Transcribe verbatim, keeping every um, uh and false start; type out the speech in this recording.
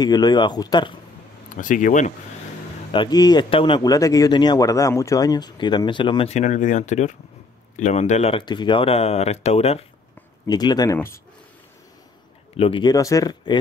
Que lo iba a ajustar. Así que bueno, aquí está una culata que yo tenía guardada muchos años, que también se los mencioné en el video anterior. La mandé a la rectificadora a restaurar y aquí la tenemos. Lo que quiero hacer es